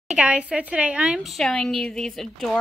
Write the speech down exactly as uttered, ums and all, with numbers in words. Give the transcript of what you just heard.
Hey guys, so today I'm showing you these adorable